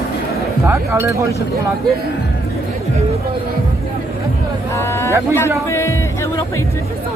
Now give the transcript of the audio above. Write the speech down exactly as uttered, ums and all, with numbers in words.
Tak, ale wolisz od Polaków? Jakbyś miała- Jakby Europejczycy są.